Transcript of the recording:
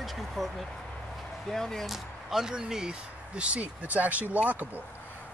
Compartment down in underneath the seat that's actually lockable.